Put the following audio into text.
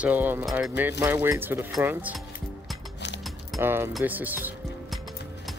So I made my way to the front. This is